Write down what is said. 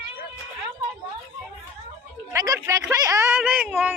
นั่นก็แตกไส้เออเลยงง